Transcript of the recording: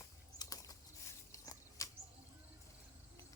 (no speech)